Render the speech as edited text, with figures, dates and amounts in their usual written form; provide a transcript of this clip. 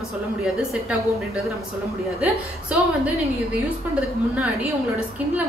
சொல்ல முடியாது, செட் ஆகும் அப்படின்றது நம்ம சொல்ல முடியாது. ஸோ வந்து நீங்கள் இதை யூஸ் பண்ணுறதுக்கு முன்னாடி உங்களோட ஸ்கின்ல